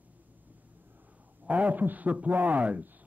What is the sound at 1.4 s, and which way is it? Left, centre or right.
A man's voice, right.